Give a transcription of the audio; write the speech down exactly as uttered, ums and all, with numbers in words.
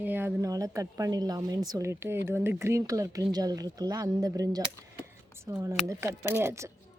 அதனால கட் பண்ணிடலாமேன்னு சொல்லிட்டு, இது வந்து க்ரீன் கலர் பிரிஞ்சால் இருக்குல்ல, அந்த பிரிஞ்சால். ஸோ நான் வந்து கட் பண்ணியாச்சு.